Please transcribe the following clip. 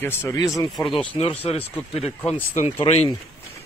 Guess the reason for those nurseries could be the constant rain.